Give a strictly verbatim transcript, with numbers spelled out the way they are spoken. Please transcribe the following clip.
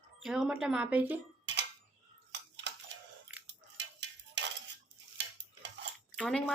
এরকম একটা মা পেয়েছি। অনেক।